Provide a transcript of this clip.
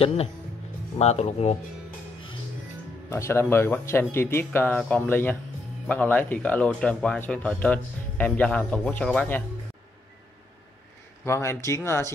Chính này, ba tụ lục nguồn. Rồi sau đây mời bác xem chi tiết con ly nha. Bác nào lấy thì có alo cho em qua hai số điện thoại trên, em giao hàng toàn quốc cho các bác nha. Vâng, em Chiến xin.